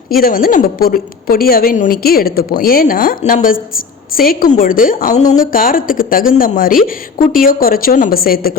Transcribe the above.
இதை வந்து நம்ம பொடியாகவே நுணுக்கி எடுத்துப்போம். ஏன்னா நம்ம சேர்க்கும் பொழுது அவங்கவுங்க காரத்துக்கு தகுந்த மாதிரி கூட்டியோ குறைச்சோ நம்ம சேர்த்துக்கலாம்.